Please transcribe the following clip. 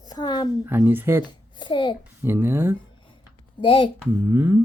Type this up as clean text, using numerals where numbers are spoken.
3, 아니, 셋. 셋, 얘는 넷.